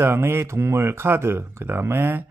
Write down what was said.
장의 동물 카드, 그 다음에